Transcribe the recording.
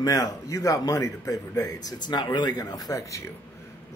Male, you got money to pay for dates. It's not really going to affect you.